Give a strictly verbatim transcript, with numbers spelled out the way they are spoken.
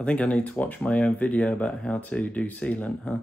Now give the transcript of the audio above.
I think I need to watch my own video about how to do sealant, huh?